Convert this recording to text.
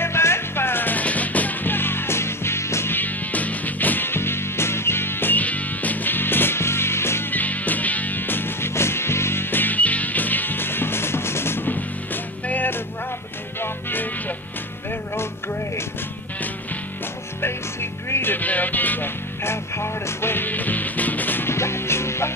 Might find. Batman and Robin, they walked into their own grave. While Spacey greeted them with a half-hearted wave. Got you.